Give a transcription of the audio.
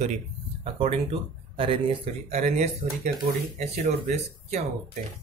Theory, according to Arrhenius theory. Arrhenius theory के according acid और base क्या होते हैं?